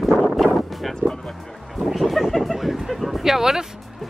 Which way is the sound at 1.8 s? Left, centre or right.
Centre.